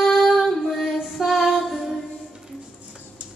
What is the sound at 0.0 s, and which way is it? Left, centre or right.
Female singing, centre.